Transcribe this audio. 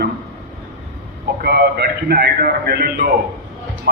ఒక గడిచిన 5-6 నెలల్లో.